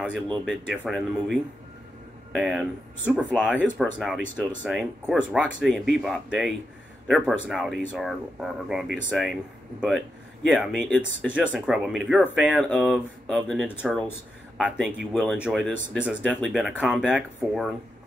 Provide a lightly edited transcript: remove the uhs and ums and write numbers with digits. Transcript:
A little bit different in the movie. And Superfly, his personality is still the same. Of course, Rocksteady and Bebop, their personalities are going to be the same. But yeah, I mean, it's just incredible. I mean, if you're a fan of the Ninja Turtles, I think you will enjoy this. This has definitely been a comeback for